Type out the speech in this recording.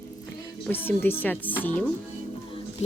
По 77.